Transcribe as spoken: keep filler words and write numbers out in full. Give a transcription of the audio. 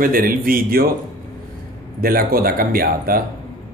Vedere il video della coda cambiata.